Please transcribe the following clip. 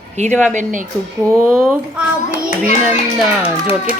હીરવાબેનને ખૂબ ખૂબ અભિનંદન. જો.